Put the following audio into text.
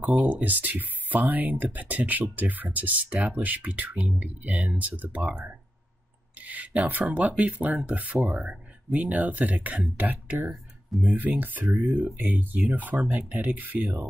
Goal is to find the potential difference established between the ends of the bar. Now, from what we've learned before, we know that a conductor moving through a uniform magnetic field